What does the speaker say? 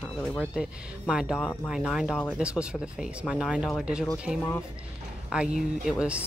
Not really worth it. My $9, this was for the face. My $9 digital came off. It was